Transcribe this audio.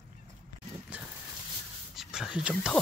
지푸라기를 좀 더.